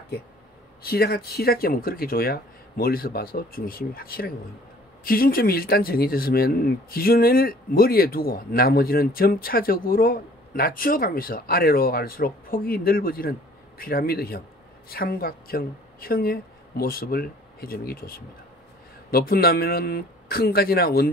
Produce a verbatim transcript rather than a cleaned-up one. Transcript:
시작, 시작점은 그렇게 줘야 멀리서 봐서 중심이 확실하게 보입니다. 기준점이 일단 정해졌으면 기준을 머리에 두고 나머지는 점차적으로 낮추어가면서 아래로 갈수록 폭이 넓어지는 피라미드형, 삼각형 형의 모습을 해주는 게 좋습니다. 높은 나무는 큰 가지나 원